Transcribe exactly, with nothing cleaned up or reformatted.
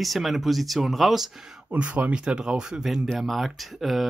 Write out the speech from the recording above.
Bisschen meine Position raus und freue mich darauf, wenn der Markt äh,